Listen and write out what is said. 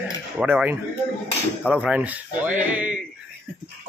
What a wine. Hello friends.